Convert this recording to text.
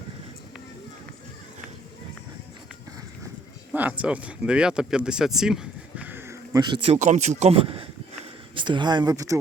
А, це от 9:57. Ми ще цілком-цілком встигаємо випити.